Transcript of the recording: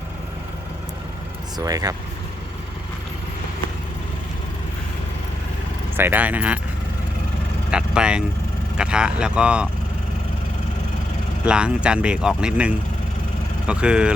สวยครับ ใส่ได้นะฮะ ดัดแปลงกระทะแล้วก็ ล้างจานเบรกออกนิดนึง ก็คือ